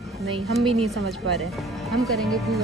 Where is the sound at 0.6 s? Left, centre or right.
Centre.